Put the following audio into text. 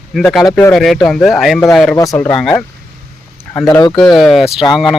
இந்த கலப்பையோட ரேட்டு வந்து 50,000 ரூபாய் சொல்கிறாங்க. அந்தளவுக்கு ஸ்ட்ராங்கான.